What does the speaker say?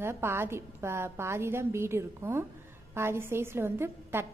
பாதி தான் பீடு இருக்கும். பாதி சைஸில் வந்து.